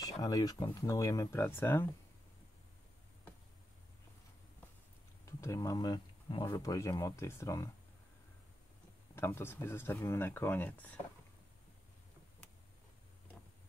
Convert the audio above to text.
Ale już kontynuujemy pracę. Tutaj mamy, może pojedziemy od tej strony. Tamto sobie zostawimy na koniec.